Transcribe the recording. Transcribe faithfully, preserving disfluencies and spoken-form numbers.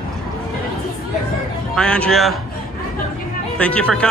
Hi, Andrea. Thank you for coming.